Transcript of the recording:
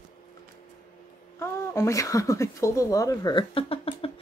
Oh my god, I pulled a lot of her.